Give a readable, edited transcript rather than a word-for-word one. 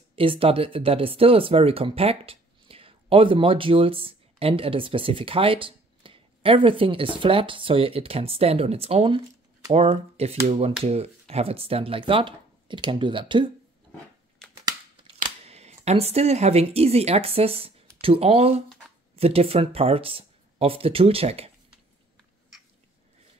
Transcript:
Is that it still is very compact. All the modules end at a specific height. Everything is flat, so it can stand on its own, or if you want to have it stand like that, it can do that too. And still having easy access to all the different parts of the ToolJack.